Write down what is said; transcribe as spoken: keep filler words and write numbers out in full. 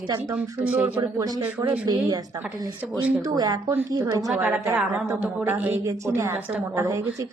একদম সুন্দর করে পরিষ্কার করে বেরিয়ে আসতাম। খাটের নিচটা পরিষ্কার কিন্তু এখন কি হয়েছে, তোমরা কারা কারা আমার মতো করে এই গেছি না, এত মোটা হয়ে গেছি।